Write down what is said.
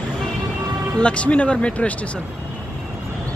Lakshmi Nagar metro station.